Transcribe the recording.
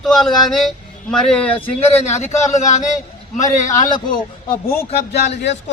ప్రభుత్వాలు కానీ మరి సింగరేణి అధికారులు కానీ మరి వాళ్లకు భూ కబ్జాలు చేసుకొని.